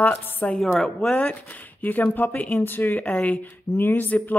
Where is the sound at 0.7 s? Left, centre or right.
Centre.